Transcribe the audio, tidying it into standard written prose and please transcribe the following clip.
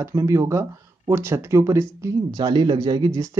में भी होगा और छत के ऊपर इसकी जाली लग जाएगी, जिससे।